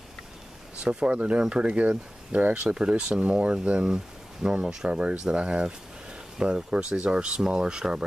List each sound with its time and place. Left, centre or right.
0.8 s speech: right
2.7 s speech: right